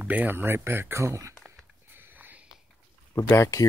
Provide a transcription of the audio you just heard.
Bam, right back home. We're back here.